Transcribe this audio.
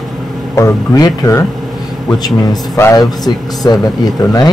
or greater, which means 5, 6, 7, 8, or 9.